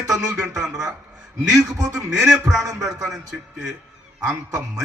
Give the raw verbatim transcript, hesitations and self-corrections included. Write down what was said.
తన్నులు తింటానురా, నీకు పోతు నేనే ప్రాణం పెడతానని చెప్తే అంత.